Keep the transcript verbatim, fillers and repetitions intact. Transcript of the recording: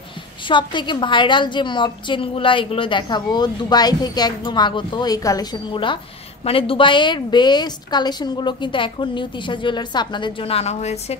সব থেকে ভাইরাল যে মপ চেনগুলো, এগুলো দেখাবো। দুবাই থেকে একদম আগত এই কালেকশনগুলো, মানে দুবাইয়ের বেস্ট কালেকশনগুলো কিন্তু এখন নিউ তিশা জুয়েলার্স আপনাদের জন্য আনা হয়েছে।